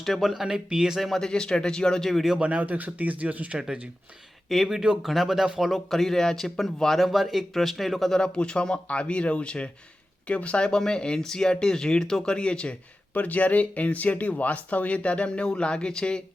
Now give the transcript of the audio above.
Constable અને PSI માટે જે સ્ટ્રેટેજીવાળો જે વિડીયો બનાવ્યો હતો, 130 દિવસની સ્ટ્રેટેજી, એ વિડીયો ઘણા બધા ફોલો કરી રહ્યા છે. પણ વારંવાર એક પ્રશ્ન એ લોકો દ્વારા પૂછવામાં આવી રહ્યું છે કે સાહેબ, અમે એનસીઈઆરટી રીડ તો કરીએ છીએ, પણ જ્યારે એનસીઈઆરટી વાંચતા હોઈએ ત્યારે અમને એવું લાગે છે.